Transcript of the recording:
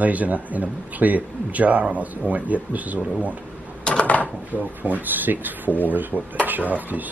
These in a clear jar, and I went, yep, this is what I want. 12.64 is what that shaft is.